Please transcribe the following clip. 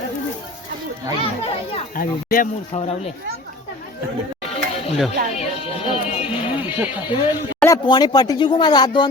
આવી લે, મૂળ ખવડાવ લે. લ્યો. અલે, પોણી પટી ગયું, મારે હાથ ધોવાનું.